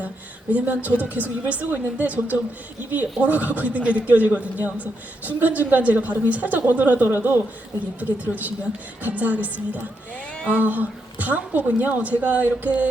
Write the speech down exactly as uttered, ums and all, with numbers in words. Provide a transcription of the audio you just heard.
왜냐면 저도 계속 입을 쓰고 있는데 점점 입이 얼어가고 있는 게 느껴지거든요. 그래서 중간중간 제가 발음이 살짝 어눌하더라도 예쁘게 들어주시면 감사하겠습니다. 아, 다음 곡은요. 제가 이렇게.